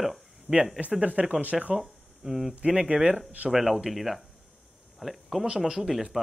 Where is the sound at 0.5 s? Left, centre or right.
Right.